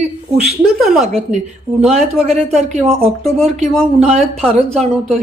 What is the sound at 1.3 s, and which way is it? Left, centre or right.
A woman's voice, right.